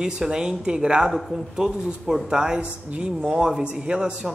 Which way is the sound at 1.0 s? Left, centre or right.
Centre.